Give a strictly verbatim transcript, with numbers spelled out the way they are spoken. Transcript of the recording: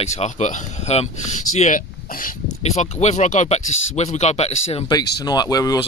Later, but um, so yeah, if I whether I go back to whether we go back to Seven Beach tonight where we was.